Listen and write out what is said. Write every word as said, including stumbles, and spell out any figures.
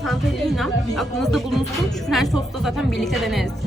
Santa Elena aklınızda bulunsun. Şu French toast'u da zaten birlikte deneriz.